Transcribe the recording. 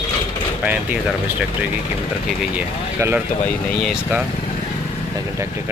35,000 रुपये इस ट्रैक्टर की कीमत रखी गई है। कलर तो भाई नहीं है इसका, लेकिन ट्रैक्टर।